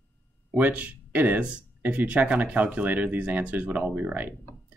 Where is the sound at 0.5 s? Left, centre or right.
Centre.